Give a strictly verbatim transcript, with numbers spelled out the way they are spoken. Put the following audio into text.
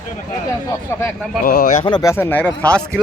ও, এখনো বেচেন না, এটা ফার্স্ট।